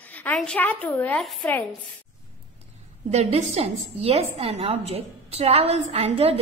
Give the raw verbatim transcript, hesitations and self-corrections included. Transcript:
and share to your friends. The distance S an object travels under the